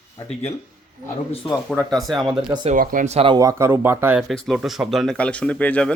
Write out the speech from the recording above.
Article. আরও কিছু product আছে আমাদের কাছে। ওয়াকল্যান্ড ছাড়া ওয়াকারু, বাটা, অ্যাপেক্স, লোটো সব ধরনের কালেকশনই পেয়ে যাবেন।